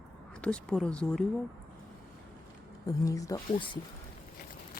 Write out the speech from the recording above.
Хтось порозорював гнізда осів.